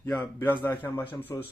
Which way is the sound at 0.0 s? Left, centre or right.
Left.